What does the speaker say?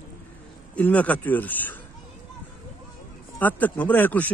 İlmek atıyoruz. Attık mı? Buraya kurşun.